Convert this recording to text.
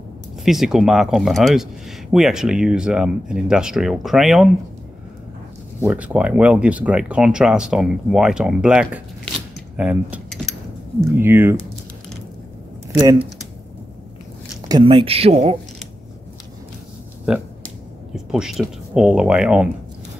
Physical mark on the hose. We actually use an industrial crayon. Works quite well, gives a great contrast on white on black, and you then can make sure that you've pushed it all the way on.